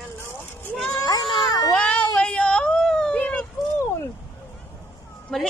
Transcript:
Wow! Ayo! Very cool. Mali.